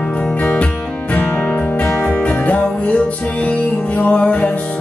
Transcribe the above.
And I will tame your restless.